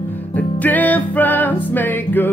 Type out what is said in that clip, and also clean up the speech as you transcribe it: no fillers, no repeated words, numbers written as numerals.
A difference maker.